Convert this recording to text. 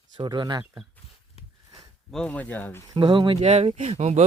સોટો નાખતા. બહુ મજા આવી. બહુ મજા આવી. હું બહુ.